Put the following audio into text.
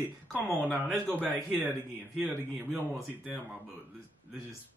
Come on now, let's go back. Hear that again. Hear that again. We don't want to see Thelma, but let's just.